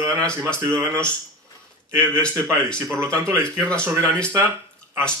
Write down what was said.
Ciudadanas y más ciudadanos de este país. Y por lo tanto la izquierda soberanista aspira.